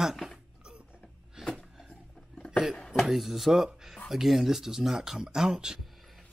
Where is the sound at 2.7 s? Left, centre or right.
Centre.